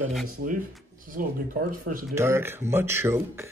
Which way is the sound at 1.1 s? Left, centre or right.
Right.